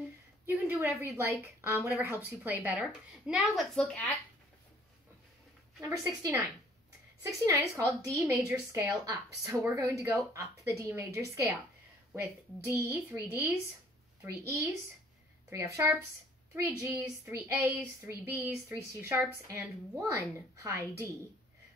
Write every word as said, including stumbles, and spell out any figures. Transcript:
You can do whatever you'd like, um, whatever helps you play better. Now let's look at number sixty-nine. sixty-nine is called D major scale up. So we're going to go up the D major scale with D, three D's, three E's, three F sharps, three G's, three A's, three B's, three C sharps, and one high D.